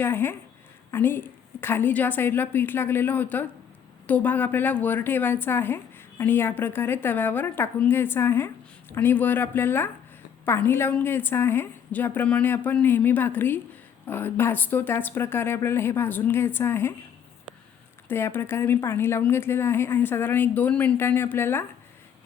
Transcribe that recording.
आहे आणि खाली ज्या साईडला पीठ लागलेलं होतं तो भाग आपल्याला वर ठेवायचा आहे आणि या प्रकारे तव्यावर टाकून घ्यायचा आहे आणि वर आपल्याला पाणी लावून घ्यायचं आहे. ज्याप्रमाणे आपण नेहमी भाकरी भाजतो त्याच प्रकारे आपल्याला हे भाजून घ्यायचं आहे. तर या प्रकारे मी पाणी लावून घेतलेलं आहे आणि साधारण 1-2 मिनिटांनी आपल्याला.